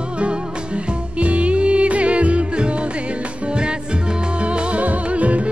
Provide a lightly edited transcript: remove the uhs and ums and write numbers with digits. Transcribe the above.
Y dentro del corazón.